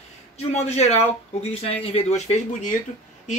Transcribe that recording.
De um modo geral, o Kingston NV2 fez bonito e